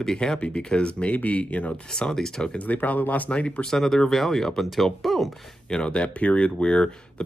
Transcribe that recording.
Be happy because maybe, you know, some of these tokens, they probably lost 90% of their value up until, boom, you know, that period where the